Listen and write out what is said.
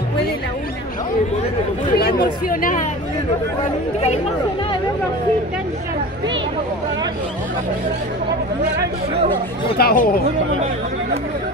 Después de la una. Estoy emocionada. Estoy emocionada de verlo así tan campeón. ¿Cómo estás vos?